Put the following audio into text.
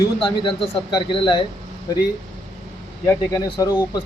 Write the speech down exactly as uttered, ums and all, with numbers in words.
देऊन आम्ही त्यांचा सत्कार केलेला आहे. तरी या ठिकाणी सर्व उपस्थित.